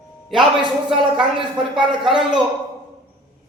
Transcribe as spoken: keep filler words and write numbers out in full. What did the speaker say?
యాభై సంవత్సరాల కాంగ్రెస్ పరిపాలన కాలంలో.